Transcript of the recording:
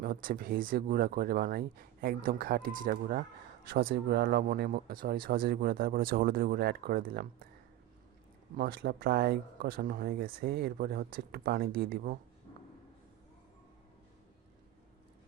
হচ্ছে ভেজে গুঁড়া করে বানাই, একদম খাঁটি জিরা গুঁড়া, সসের গুঁড়া, লবণের সসের গুঁড়া, তারপরে হচ্ছে হলুদের গুঁড়া অ্যাড করে দিলাম। মশলা প্রায় কষানো হয়ে গেছে। এরপরে হচ্ছে একটু পানি দিয়ে দিব।